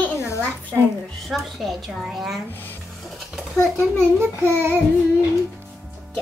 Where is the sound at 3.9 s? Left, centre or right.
Right.